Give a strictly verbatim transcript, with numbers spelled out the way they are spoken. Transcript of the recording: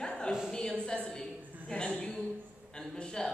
With me and Cecily, Yes. and you and Michelle.